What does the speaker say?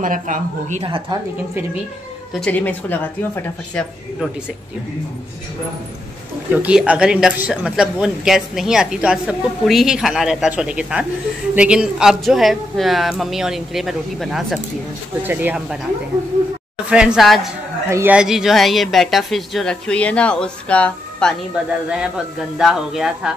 हमारा काम हो ही रहा था, लेकिन फिर भी तो चलिए मैं इसको लगाती हूँ फटाफट से, अब रोटी सेकती हूँ, क्योंकि अगर इंडक्शन मतलब वो गैस नहीं आती तो आज सबको पूरी ही खाना रहता छोले के साथ, लेकिन अब जो है मम्मी और इनके लिए मैं रोटी बना सकती हूँ। तो चलिए हम बनाते हैं। तो फ्रेंड्स आज भैया जी जो है ये बेटा फिश जो रखी हुई है ना, उसका पानी बदल रहे हैं, बहुत गंदा हो गया था।